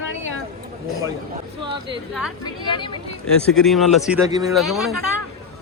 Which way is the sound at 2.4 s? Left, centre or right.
Centre.